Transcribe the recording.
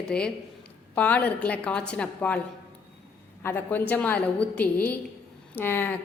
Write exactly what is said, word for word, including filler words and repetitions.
பால் இருக்குல்ல, காய்ச்சின பால், அதை கொஞ்சமாக அதில் ஊற்றி.